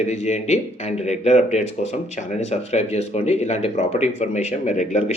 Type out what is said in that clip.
తెలియజేయండి. And regular updates కోసం ఛానల్ని సబ్స్క్రైబ్ చేసుకోండి. ఇలాంటి ప్రాపర్టీ ఇన్ఫర్మేషన్ మీరు రెగ్యులర్గా.